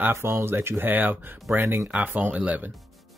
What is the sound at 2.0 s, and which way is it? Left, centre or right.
Speech, right.